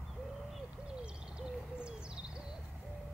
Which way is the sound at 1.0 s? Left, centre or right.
Centre.